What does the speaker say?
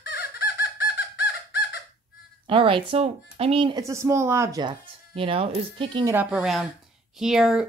All right, so, I mean, it's a small object, you know. It was picking it up around here.